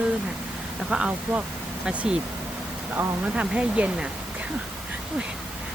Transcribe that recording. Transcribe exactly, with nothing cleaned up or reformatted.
นค่ะ แล้วก็เอาพวกมาฉีด ละอองมันทำให้เย็นอ่ะ